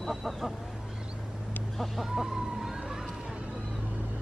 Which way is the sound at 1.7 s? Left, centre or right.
Centre.